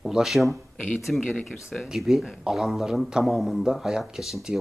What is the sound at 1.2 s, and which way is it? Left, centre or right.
Speech, left.